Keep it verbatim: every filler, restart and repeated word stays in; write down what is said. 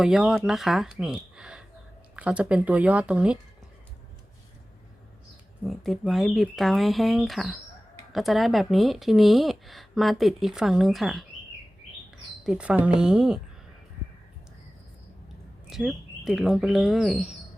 ยอดนะคะ นี่ เขาจะเป็นตัวยอดตรงนี้ นี่ติดไว้บีบกาวให้แห้งค่ะ ก็จะได้แบบนี้ทีนี้มาติดอีกฝั่งหนึ่งค่ะ ติดฝั่งนี้ ชึบติดลงไปเลย